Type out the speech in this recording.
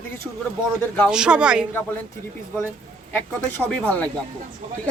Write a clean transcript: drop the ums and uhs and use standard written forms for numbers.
থেকে শুরু করে বড়দের গাউন, সবাই। লেহেঙ্গা বলেন, থ্রি পিস বলেন, এক কথায় সবই ভালো লাগবে আপু, ঠিক।